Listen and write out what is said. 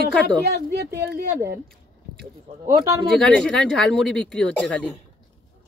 বিখ্যাত। পেঁয়াজ দিয়ে তেল দিয়ে দেন ওটার মধ্যে। যেখানে সেখানে ঝালমুড়ি বিক্রি হচ্ছে খালি।